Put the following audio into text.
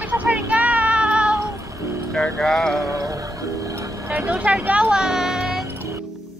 Sa Siargao! Siargao! Siargao, Siargawan!